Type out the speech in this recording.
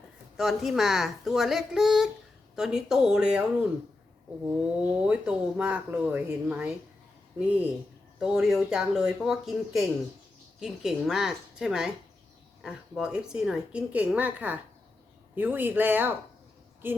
ตอนที่มาตัวเล็กๆ ตอนนี้โตแล้วนุ่น โอ้โหโตมากเลยเห็นไหม นี่ โตเร็วจังเลย เพราะว่ากินเก่ง กินเก่งมากใช่ไหม อ่ะ บอก FC หน่อย กินเก่งมากค่ะ หิวอีกแล้ว กิน